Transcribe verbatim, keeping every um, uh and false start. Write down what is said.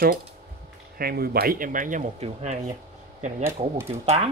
Số hai mươi bảy em bán giá một triệu hai nha. Cái này giá cũ một triệu tám.